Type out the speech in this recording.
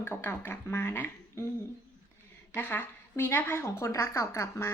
เก่าๆกลับมานะ นะคะ มีหน้าไพ่ของคนรักเก่ากลับมา